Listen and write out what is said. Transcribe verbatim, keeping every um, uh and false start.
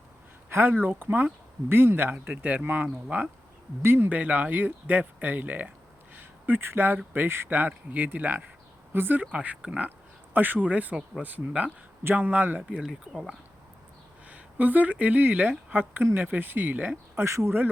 Her lokma bin derde derman ola, bin belayı def eyleye. Üçler, beşler, yediler, Hızır aşkına, aşure sofrasında canlarla birlik ola. Hızır eliyle, Hakk'ın nefesiyle aşure.